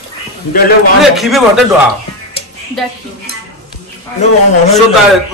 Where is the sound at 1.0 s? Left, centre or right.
Centre.